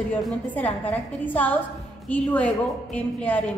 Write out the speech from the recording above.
Posteriormente serán caracterizados y luego emplearemos.